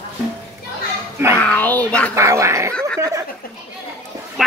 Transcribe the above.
Màu bạc bà.